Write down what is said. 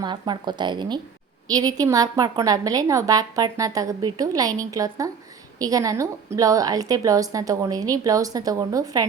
Mark ಮಾಡ್ಕೋತಾ ಇದ್ದೀನಿ. ಈ ರೀತಿ ಮಾರ್ಕ್ ಮಾಡ್ಕೊಂಡಾದಮೇಲೆ ನಾವು ಬ್ಯಾಕ್ ಪಾರ್ಟ್ನ ತೆಗೆದುಬಿಟ್ಟು ಲೈನಿಂಗ್ ಕ್ಲಾತ್ನ ಈಗ ನಾನು ಅಳತೆ ಬ್ಲೌಸ್ನ ತೊಗೊಂಡಿದ್ದೀನಿ. ಬ್ಲೌಸ್ನ ತೊಗೊಂಡು ಫ್ರಂಟ್.